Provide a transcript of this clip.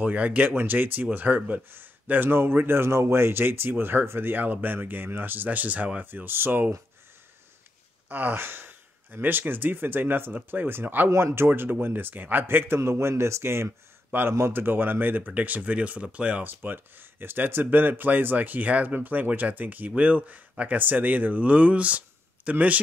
Year. I get when JT was hurt, but there's no way JT was hurt for the Alabama game. You know, that's just how I feel. So, and Michigan's defense ain't nothing to play with. You know, I want Georgia to win this game. I picked them to win this game about a month ago when I made the prediction videos for the playoffs. But if Stetson Bennett plays like he has been playing, which I think he will, like I said, they either lose to Michigan.